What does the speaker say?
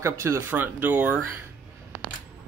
Up to the front door.